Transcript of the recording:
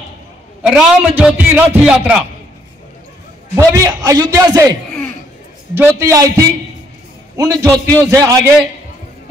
राम ज्योति रथ यात्रा, वो भी अयोध्या से ज्योति आई थी। उन ज्योतियों से आगे।